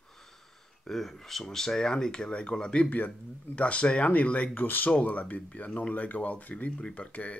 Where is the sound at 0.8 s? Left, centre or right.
Centre.